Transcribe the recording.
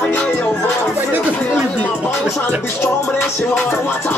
I get your voice. Like, niggas really be trying to be strong, but that shit hard. So I talk.